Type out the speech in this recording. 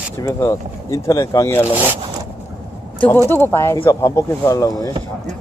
집에서 인터넷 강의하려고? 두고두고 봐야지. 그러니까 반복해서 하려고 해.